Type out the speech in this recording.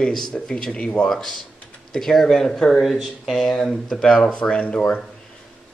That featured Ewoks: The Caravan of Courage and The Battle for Endor.